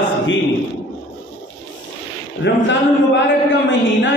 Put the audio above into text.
ही नहीं। रमज़ानुल मुबारक का महीना।